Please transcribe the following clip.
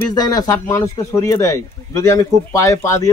বিষ দেয় না, সাপ মানুষকে সরিয়ে দেয়। যদি আমি খুব পায়ে পা দিয়ে।